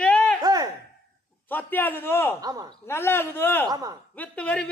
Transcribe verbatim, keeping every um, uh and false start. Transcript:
ஏய், சொத்தியாகுதோ? ஆமா. நல்லா ஆகுதோ? ஆமா. With very.